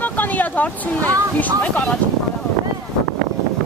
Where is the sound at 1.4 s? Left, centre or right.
Left.